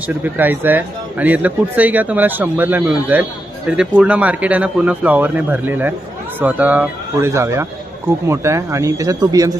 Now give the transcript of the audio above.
₹100 price आहे आणि यातलं कुठचंही घ्या, तुम्हाला 100ला मिळून जाईल. तर ते पूर्ण मार्केट आहे ना, पूर्ण फ्लॉवरने भरलेलं आहे. सो आता पुढे जाऊया. खूप मोठं आहे आणि त्याच्यात तो BMC.